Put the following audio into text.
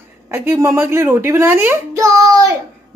अकी मम्मा के लिए रोटी बनानी है।